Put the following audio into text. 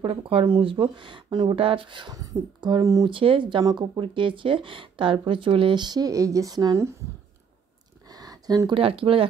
ঘর মুছবো, মানে ওটার ঘর মুছে জামা কাপড় কেচে তারপরে চলে এসেছি। এই যে স্নান স্নান করে আর কি বলে।